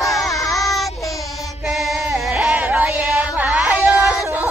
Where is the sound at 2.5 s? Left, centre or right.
Centre.